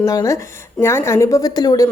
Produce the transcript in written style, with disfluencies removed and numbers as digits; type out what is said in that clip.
എന്നാണ് ഞാൻ അനുഭവത്തിലൂടെ.